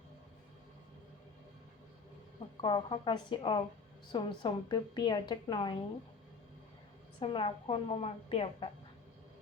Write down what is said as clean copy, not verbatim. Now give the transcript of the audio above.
บักกอกเราก็สิออกส้มส้มเปรี้ยวๆจักหน่อย สำหรับคนบ่มักเปรี้ยวก็